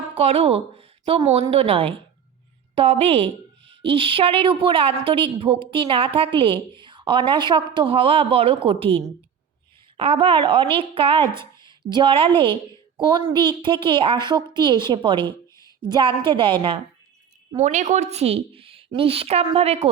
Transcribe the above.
করো তো মন্দ নয়, তবে ঈশ্বরের উপর আন্তরিক ভক্তি না থাকলে অনাসক্ত হওয়া বড় কঠিন। আবার অনেক কাজ জড়ালে কোন দিক থেকে আসক্তি এসে পড়ে জানতে দেয় না। মনে করছি নিষ্কামভাবে।